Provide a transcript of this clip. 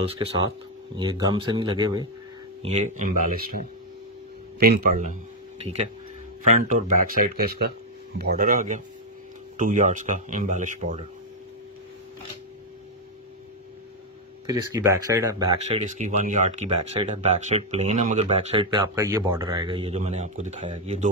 उसके साथ ये गम से नहीं लगे हुए, ये एम्बेलिश्ड हैं, पिन पर्ल हैं, ठीक है। फ्रंट और बैक साइड का इसका बॉर्डर आ गया, 2 यार्ड्स का एम्बेलिश बॉर्डर। फिर इसकी बैक साइड है, बैक साइड इसकी 1 यार्ड की बैक साइड है। Back side plane है, मगर बैक साइड पे आपका ये बॉर्डर आएगा, ये जो मैंने आपको दिखाया, ये दो।